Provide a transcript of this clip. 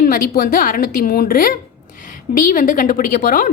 மதிப்பு வந்து 603. டி வந்து கண்டுபிடிக்க போகிறோம்.